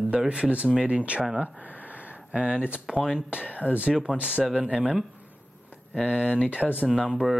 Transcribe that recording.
The refill is made in China, and it's 0.7 mm, and it has a number.